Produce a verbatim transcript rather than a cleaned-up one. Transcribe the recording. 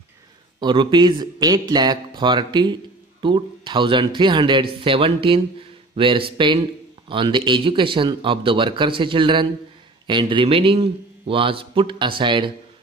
Rupees eight lakh forty two thousand three hundred seventeen were spent on the education of the workers' children and remaining was put aside.